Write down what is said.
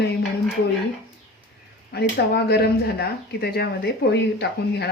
नाही म्हणून पोळी. आणि तवा गरम झाला की त्याच्यामध्ये पोळी टाकून घ्या.